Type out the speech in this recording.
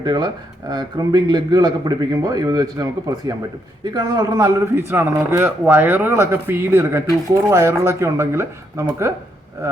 Crimping ലെഗുകളൊക്കെ പിടിപ്പിക്കുമ്പോൾ ഇത് വെച്ചിട്ട് നമുക്ക് പ്രസ് ചെയ്യാൻ പറ്റും. ഈ കാണുന്നത് വളരെ നല്ലൊരു ഫീച്ചറാണ്. നമുക്ക് വയറുകളൊക്കെ പീൽ ചെയ്തെടുക്കാം. 2 കോർ വയറുകളൊക്കെ ഉണ്ടെങ്കിൽ നമുക്ക്